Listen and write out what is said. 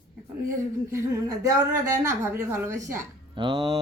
এখন এরকম কেন মনে হয়? দেওয়াররা দেয় না ভাবিরে ভালোবাসা। ও।